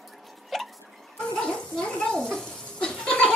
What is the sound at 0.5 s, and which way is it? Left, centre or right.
Hiccup, centre.